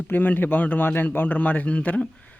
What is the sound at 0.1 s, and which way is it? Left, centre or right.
A man's voice, left.